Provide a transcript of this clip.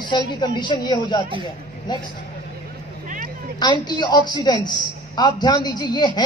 Cell की condition ये हो जाती है। नेक्स्ट, एंटीऑक्सीडेंट्स, आप ध्यान दीजिए ये है।